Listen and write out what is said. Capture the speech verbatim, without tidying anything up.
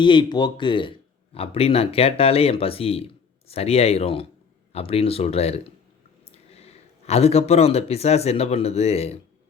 போக்கு அப்படின்னு நான் கேட்டாலே என் பசி சரியாயிரும் அப்படின்னு சொல்கிறாரு. அதுக்கப்புறம் அந்த பிசாசு என்ன பண்ணுது?